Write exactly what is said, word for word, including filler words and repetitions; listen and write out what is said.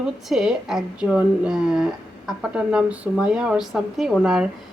হচ্ছে একজন আপাটার নাম সুমাইয়া অর সামথিং, ওনার।